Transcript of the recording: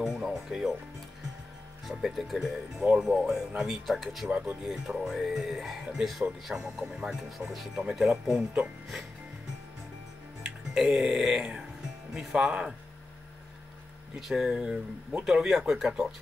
Uno che io, sapete che il Volvo è una vita che ci vado dietro e adesso, diciamo, come macchina sono riuscito a mettere a punto, e mi fa, dice: buttalo via quel cartoccio.